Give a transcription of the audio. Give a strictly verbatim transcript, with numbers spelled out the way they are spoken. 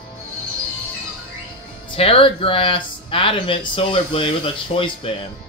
Tera Grass, Adamant, Solar Blade with a Choice Band.